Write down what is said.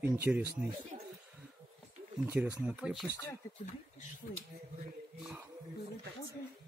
Интересная крепость.